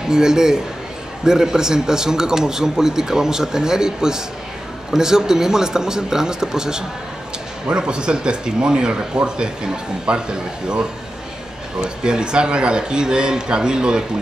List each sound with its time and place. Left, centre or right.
0.1 s a man's voice: centre